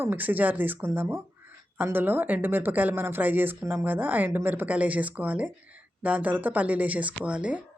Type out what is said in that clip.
Mixie jar తీసుకుందాము. అందులో ఎండుమిరపకాయలు మనం ఫ్రై చేసుకున్నాం కదా, ఆ ఎండుమిరపకాయలు వేసేసుకోవాలి. దాని తర్వాత పల్లీలు వేసేసుకోవాలి.